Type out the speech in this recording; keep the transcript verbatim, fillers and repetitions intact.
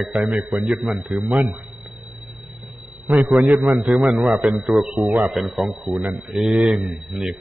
ใครไม่ควรยึดมั่นถือมั่น ไม่ควรยึดมั่นถือมั่นว่าเป็นตัวกูว่าเป็นของกูนั่นเองนี่